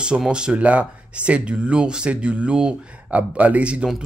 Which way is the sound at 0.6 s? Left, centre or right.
Right.